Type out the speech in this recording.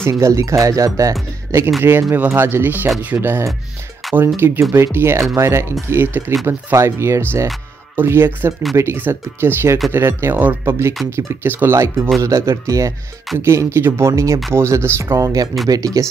Single दिखाया जाता है, लेकिन रियल में वहाज अली शादीशुदा हैं। और इनकी जो बेटी है अलमायरा, इनकी एज तकरीबन 5 इयर्स है और ये अक्सर अपनी बेटी के साथ पिक्चर्स शेयर करते रहते हैं और पब्लिक इनकी पिक्चर्स को लाइक भी बहुत ज़्यादा करती है क्योंकि इनकी जो बॉन्डिंग है बहुत ज़्यादा स्ट्रॉन्ग है अपनी बेटी के साथ।